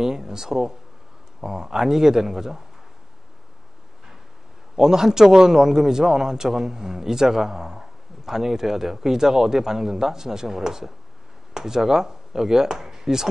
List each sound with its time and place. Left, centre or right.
0.0 s a man's voice: centre
4.7 s a man's voice: centre